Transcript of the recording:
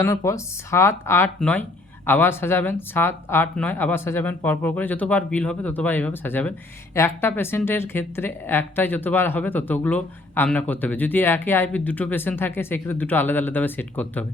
সাজানোর পর 7, 8, 9 আবার সাজাবেন, 7, 8, 9 আবার সাজাবেন, পরপর করে যতবার বিল হবে ততবার এইভাবে সাজাবেন। একটা পেশেন্টের ক্ষেত্রে একটাই যতবার হবে ততগুলো আপনার করতে হবে। যদি একই আইপি দুটো পেশেন্ট থাকে সেক্ষেত্রে দুটো আলাদা আলাদাভাবে সেট করতে হবে।